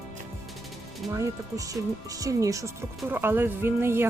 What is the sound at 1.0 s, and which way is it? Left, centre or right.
Speech, centre.